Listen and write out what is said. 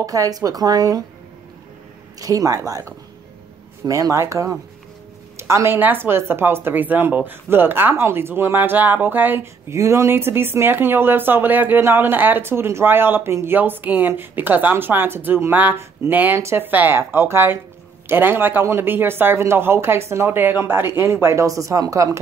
Cakes with cream. He might like them. Men like them. I mean, that's what it's supposed to resemble. Look, I'm only doing my job, okay? You don't need to be smacking your lips over there, getting all in the attitude and dry all up in your skin because I'm trying to do my 9 to 5, okay? It ain't like I want to be here serving no whole cakes to no daggum body anyway. Those is homecoming.